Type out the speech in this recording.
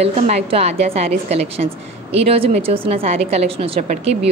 Welcome back to Aadya Sarees Collections. ఈరోజు మీరు చూస్తున్న శారీ కలెక్షన్ వచ్చేటప్పటికి.